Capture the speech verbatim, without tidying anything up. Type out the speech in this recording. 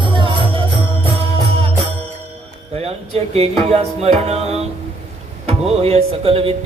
तयांचे केली या स्मरण होय सकल विद्या.